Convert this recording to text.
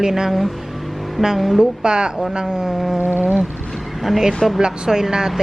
Ng lupa o ng ano ito, black soil natin.